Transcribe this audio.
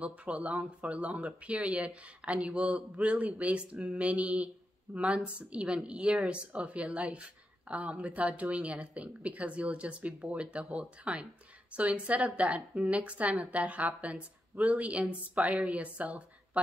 Will prolong for a longer period, and you will really waste many months, even years of your life without doing anything, because you'll just be bored the whole time. So instead of that, next time if that happens, really inspire yourself by